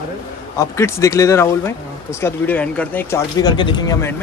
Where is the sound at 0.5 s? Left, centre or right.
Centre.